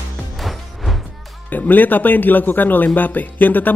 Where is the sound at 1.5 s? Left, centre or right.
Left.